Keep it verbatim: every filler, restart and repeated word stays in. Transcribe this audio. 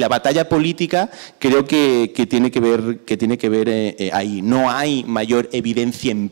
La batalla política creo que, que tiene que ver, que tiene que ver eh, ahí. No hay mayor evidencia.